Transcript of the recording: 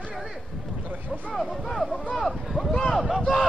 Encore, encore, encore, encore, encore.